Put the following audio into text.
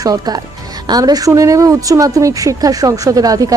সরকার। আমরা শুনে নেব উচ্চ মাধ্যমিক শিক্ষা সংসদের আধিকারিক।